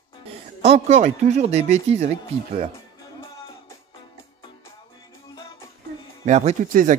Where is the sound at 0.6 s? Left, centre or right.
Right.